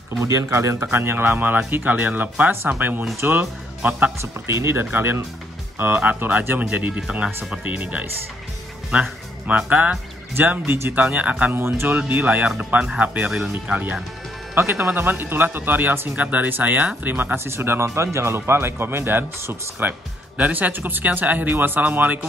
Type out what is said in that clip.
Kemudian kalian tekan yang lama lagi, kalian lepas sampai muncul kotak seperti ini dan kalian atur aja menjadi di tengah seperti ini guys. Nah, maka jam digitalnya akan muncul di layar depan HP Realme kalian. Oke teman-teman, itulah tutorial singkat dari saya. Terima kasih sudah nonton. Jangan lupa like, komen, dan subscribe. Dari saya cukup sekian, saya akhiri. Wassalamualaikum.